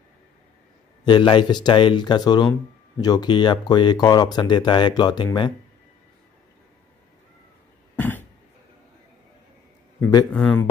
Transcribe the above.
ये life style का showroom जो कि आपको एक और ऑप्शन देता है क्लॉथिंग में।